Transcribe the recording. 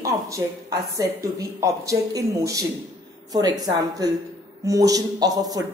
Object are said to be object in motion. For example, motion of a football.